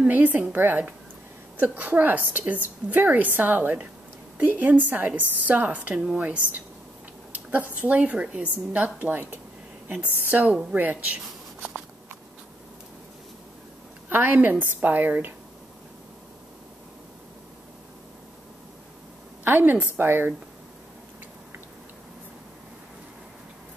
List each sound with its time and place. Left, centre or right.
0.0 s a woman's voice: right
14.0 s a woman's voice: right
19.4 s a woman's voice: right